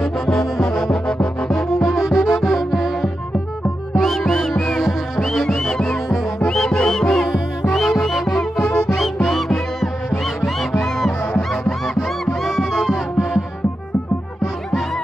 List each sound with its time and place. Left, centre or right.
0.0 s brass instrument: centre
1.0 s music: left
1.5 s music: centre